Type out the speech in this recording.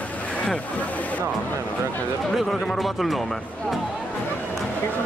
No, a me non. Lui è quello che mi ha rubato il nome.